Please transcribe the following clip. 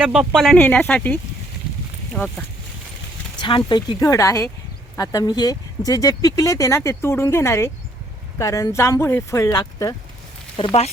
बाप्पाला नेण्यासाठी. हे बघा, छानपैकी घड आहे. आता मी हे जे जे पिकले ते ना ते तोडून घेणार आहे, कारण जांभूळ हे फळ लागतं. तर.